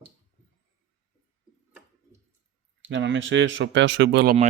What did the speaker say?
Я, ну, ми ся, што перше было май